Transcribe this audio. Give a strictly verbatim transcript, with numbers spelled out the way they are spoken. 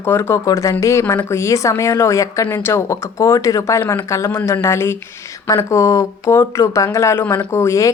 కోరుకోకూడదండి. మనకు ఈ సమయంలో ఎక్కడి నుంచో ఒక కోటి రూపాయలు మన కళ్ళ ముందు ఉండాలి. మనకు కోట్లు బంగళాలు మనకు ఏ.